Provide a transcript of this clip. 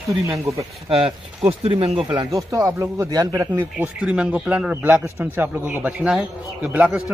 कस्तूरी mango plant. दोस्तों आप लोगों को ध्यान पे रखनी है, कस्तूरी मैंगो प्लांट और ब्लैक स्टोन से आप लोगों को बचना है कि ब्लैक स्टोन।